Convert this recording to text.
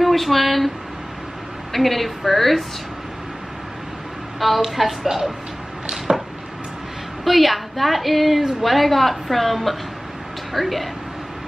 Know which one I'm gonna do first. I'll test both. But yeah, that is what I got from Target.